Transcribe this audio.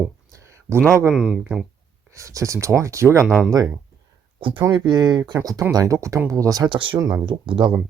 문학은 그냥 제가 지금 정확히 기억이 안 나는데 구평에 비해 그냥 구평 난이도? 구평보다 살짝 쉬운 난이도? 문학은.